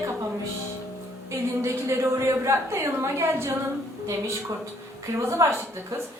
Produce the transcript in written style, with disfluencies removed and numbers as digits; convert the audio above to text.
Kapamış. Elindekileri oraya bırak da yanıma gel canım, demiş kurt. Kırmızı başlıklı kız.